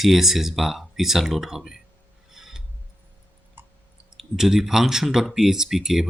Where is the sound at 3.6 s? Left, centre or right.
Right.